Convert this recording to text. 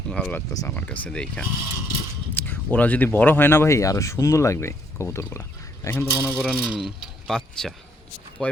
ভালো লাগতেছে আমার কাছে দেখা। ওরা যদি বড় হয় না ভাই, আরো সুন্দর লাগবে কবুতরগুলা। এখন তো মনে করেন বাচ্চা। কয়।